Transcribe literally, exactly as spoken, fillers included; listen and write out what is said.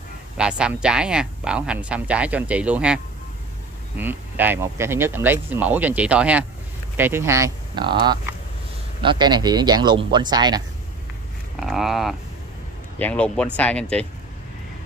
Là sam trái ha, bảo hành sam trái cho anh chị luôn ha. Ừ, đây một cây thứ nhất em lấy mẫu cho anh chị thôi ha. Cây thứ hai đó, nó cây này thì dạng lùn bonsai nè. Đó, dạng lùn bonsai nha anh chị.